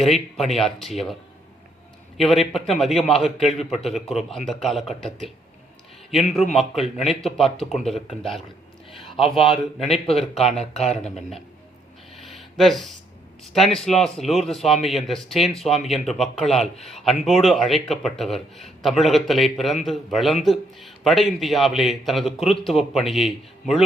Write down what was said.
இறைப்பணியாற்றியவர். இவரை பற்றி நாம் அதிகமாக கேள்விப்பட்டிருக்கிறோம் அந்த காலகட்டத்தில். இன்றும் மக்கள் நினைத்து பார்த்து கொண்டிருக்கின்றார்கள். அவ்வாறு நினைப்பதற்கான காரணம் என்ன? த ஸ்டானிஸ்லாஸ் லூர்து சுவாமி என்ற ஸ்டேன் சுவாமி என்று மக்களால் அன்போடு அழைக்கப்பட்டவர். தமிழகத்திலே பிறந்து வளர்ந்து வட இந்தியாவிலே தனது குருத்துவ பணியை முழு